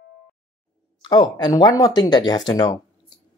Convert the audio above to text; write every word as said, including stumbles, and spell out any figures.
Oh, and one more thing that you have to know.